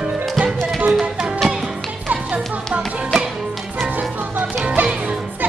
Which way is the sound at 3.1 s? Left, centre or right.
Centre.